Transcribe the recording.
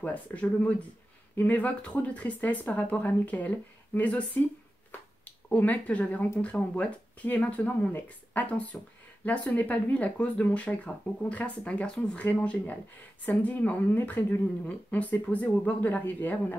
Je le maudis. Il m'évoque trop de tristesse par rapport à Michael, mais aussi au mec que j'avais rencontré en boîte, qui est maintenant mon ex. Attention, là ce n'est pas lui la cause de mon chagrin. Au contraire, c'est un garçon vraiment génial. Samedi, il m'a emmené près du Lignon. On s'est posé au bord de la rivière, on a